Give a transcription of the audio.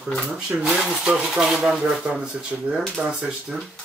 Koyalım. Şimdi Mustafa Furkan'la ben birer tane seçelim. Ben seçtim.